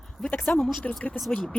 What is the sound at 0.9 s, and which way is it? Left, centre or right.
Speech, centre.